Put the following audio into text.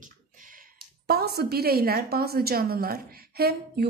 Bazı bireyler, bazı canlılar hem